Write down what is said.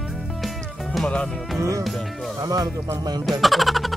Marami ka pang maimbento. Marami ka pang maimbento.